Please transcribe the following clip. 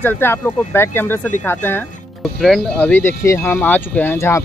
चलते हैं, आप लोग को बैक कैमरे से दिखाते हैं। तो फ्रेंड अभी देखिए हम आ चुके हैं जहाँ।